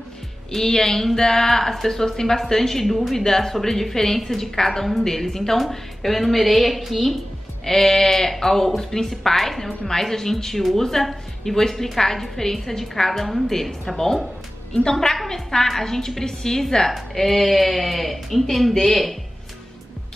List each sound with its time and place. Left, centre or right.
0.5 s speech: centre
5.6 s speech: centre
7.6 s a woman's voice: centre
16.9 s speech: centre